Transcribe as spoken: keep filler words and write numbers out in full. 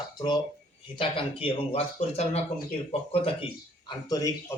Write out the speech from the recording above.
ছাত্র হিতাকাঙ্ক্ষী এবং ওয়াজ পরিচালনা কমিটির পক্ষ থেকে আন্তরিক।